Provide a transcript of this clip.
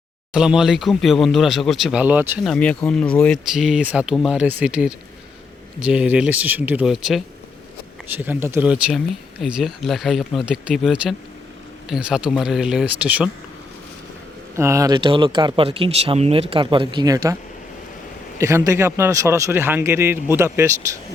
আসসালামু আলাইকুম প্রিয় বন্ধুরা, আশা করছি ভালো আছেন। আমি এখন রয়েছি সাতু মারে সিটির যে রেল স্টেশনটি রয়েছে সেখানটাতে রয়েছে আমি। এই যে লেখাই আপনারা দেখতেই পেরেছেন, সাতু মারে রেলওয়ে স্টেশন। আর এটা হলো কার পার্কিং, সামনের কার পার্কিং এটা। এখান থেকে আপনারা সরাসরি হাঙ্গেরির বুদাপেস্ট।